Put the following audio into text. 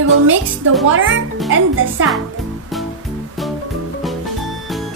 We will mix the water and the sand.